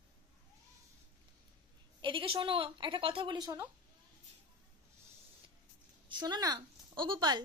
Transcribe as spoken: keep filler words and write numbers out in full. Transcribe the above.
এদিকে শোনো, একটা কথা বলি, শোনো, শোনো না, ও গোপাল।